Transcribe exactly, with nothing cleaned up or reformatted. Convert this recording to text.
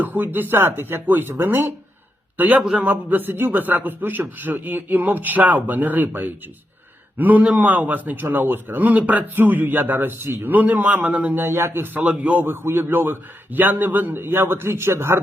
Хуй десятих якоїсь вини, то я б вже, мабуть, би сидів би, сраку сплющивши, і, і мовчав би, не рипаючись. Ну нема у вас нічого на Оскара. Ну не працюю я на Росію. Ну нема мене ніяких Соловйових, Хуєвльових. Я не вин- я в отличие від.